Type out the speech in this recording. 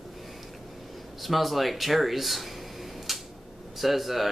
Smells like cherries. It says